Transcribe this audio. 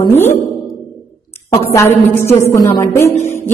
ఒకసారి మిక్స్ చేసుకున్నామంటే.